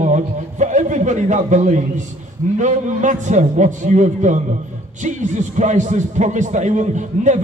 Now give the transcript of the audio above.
For everybody that believes, no matter what you have done, Jesus Christ has promised that he will never.